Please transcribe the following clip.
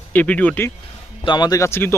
এই ভিডিওটি। তো আমাদের কাছে কিন্তু।